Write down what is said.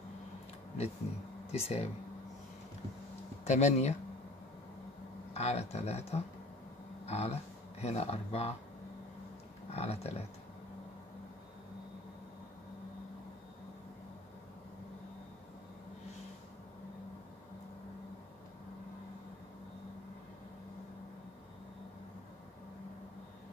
ل2 تساوي 8 على 3 على هنا 4 على 3.